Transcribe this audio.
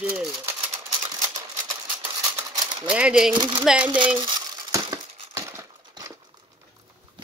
Landing, landing.